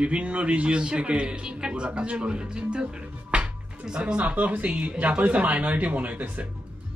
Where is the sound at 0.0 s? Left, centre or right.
Right.